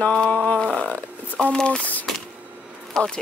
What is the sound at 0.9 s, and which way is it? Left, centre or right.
Speech, left.